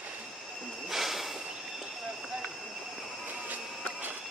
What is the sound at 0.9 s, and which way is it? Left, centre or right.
Train, centre.